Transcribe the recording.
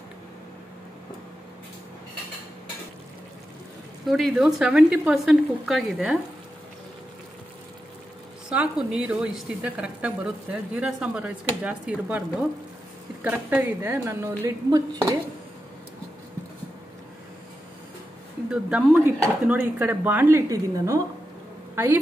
ನೋಡಿ, ಇದು 70% ಕುಕ್ಕಾಗಿದೆ. ಸಾಕು, ನೀರು ಇಷ್ಟಿದ್ದರೆ ಕರೆಕ್ಟಾಗಿ ಬರುತ್ತೆ. ಜೀರಾ ಸಾಂಬಾರು ರೈಸ್ಗೆ ಜಾಸ್ತಿ ಇರಬಾರ್ದು. ಇದು ಕರೆಕ್ಟಾಗಿದೆ. ನಾನು ಲಿಡ್ ಮುಚ್ಚಿ ಇದು ದಮ್ಮಿಗೆ ಇಟ್ಬಿಡ್ತೀನಿ. ನೋಡಿ, ಈ ಕಡೆ ಬಾಣಲಿ ಇಟ್ಟಿದ್ದೀನಿ ನಾನು. ಹೈ.